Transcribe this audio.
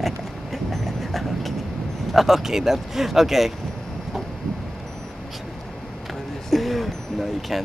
Okay. Okay, that's okay. No, you can't.